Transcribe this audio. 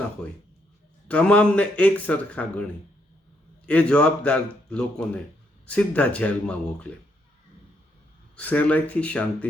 હોય, તમામને એક સરખા ગણી એ જવાબદાર લોકોને સીધા જેલમાં મોકલે. સહેલાઈથી શાંતિ.